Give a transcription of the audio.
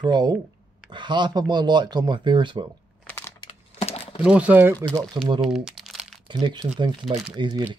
Control half of my lights on my Ferris wheel. And also we've got some little connection things to make them easier to